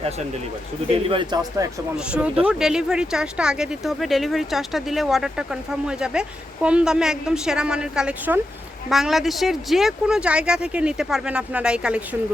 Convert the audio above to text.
Cash on delivery, শুধু delivery চার্জটা 150 টাকা। শুধু ডেলিভারি চার্জটা আগে দিতে হবে। ডেলিভারি চার্জটা দিলে অর্ডারটা কনফার্ম হয়ে যাবে। কম দামে একদম সেরা মানের কালেকশন, বাংলাদেশের যে কোনো জায়গা থেকে নিতে পারবেন আপনারা এই কালেকশনগুলো।